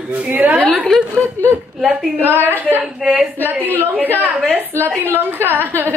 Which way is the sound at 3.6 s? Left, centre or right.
Right.